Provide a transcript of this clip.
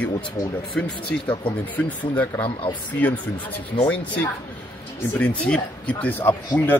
GO 250, da kommen 500 Gramm auf 54,90. Im Prinzip gibt es ab 100